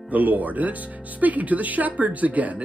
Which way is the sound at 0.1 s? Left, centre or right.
Right.